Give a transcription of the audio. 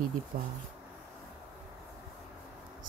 Di ba?